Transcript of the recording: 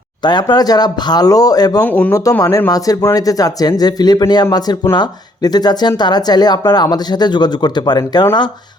তাই আপনারা যারা ভালো এবং উন্নত মানের মাছের পোনা নিতে চাচ্ছেন, যে ফিলিপিনিয়া মাছের পোনা নিতে চাচ্ছেন, তারা চাইলে আপনারা আমাদের সাথে যোগাযোগ করতে পারেন। কেননা